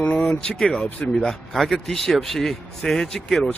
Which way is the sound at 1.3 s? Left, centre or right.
Centre.